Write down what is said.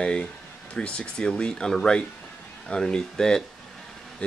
360 Elite on the right. Underneath that